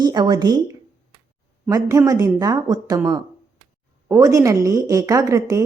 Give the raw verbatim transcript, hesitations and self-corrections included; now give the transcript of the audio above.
ಈ ಅವಧಿ ಮಧ್ಯಮದಿಂದ ಉತ್ತಮ. ಓದಿನಲ್ಲಿ ಏಕಾಗ್ರತೆ.